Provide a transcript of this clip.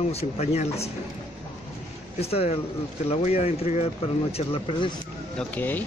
Estamos en pañales. Esta te la voy a entregar para no echarla a perder. Ok.